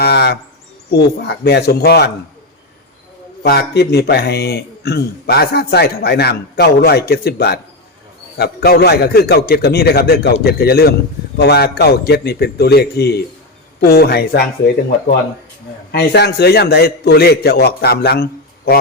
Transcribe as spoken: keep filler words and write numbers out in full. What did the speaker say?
ปูฝากแม่สมพร ฝากทิปนี้ไปให้ ปลาซาดไส้ถวายน้ำเก้าร้อยเจ็ดสิบบาท ครับเก้าร้อยก็คือเก้าเจ็ดก็มีนะครับเด้อเก้าเจ็ดก็อย่าลืมเพราะว่าเก้าเจ็ดนี่เป็นตัวเลขที่ปูให้สร้างเสยแต่งวดก่อน ให้สร้างเสยย่ำใดตัวเลขจะออกตามหลัง